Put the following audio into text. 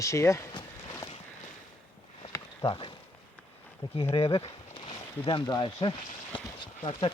Ще є. Так. Такий грибик. Йдемо далі. Так, це.